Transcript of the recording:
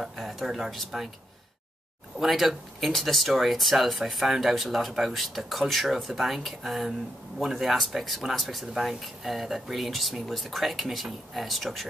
third largest bank. When I dug into the story itself, I found out a lot about the culture of the bank. One aspect of the bank that really interested me was the credit committee structure.